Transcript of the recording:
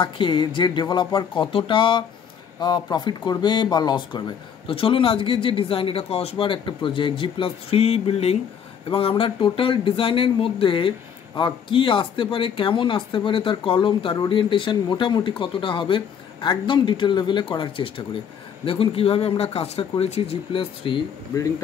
রাখে যে ডেভেলপার কতটা প্রফিট করবে বা লস করবে। তো চলুন, আজকের যে ডিজাইন, এটা কসবার একটা project, G+3 building, এবং আমরা টোটাল ডিজাইনের মধ্যে কি আসতে পারে, কেমন আসতে পারে, তার কলম, তার ওরিয়েন্টেশন মোটামুটি কতটা হবে, একদম ডিটেল লেভেলে করার চেষ্টা করি। দেখুন কিভাবে আমরা কাজটা করেছি। G+3 বিল্ডিংটা।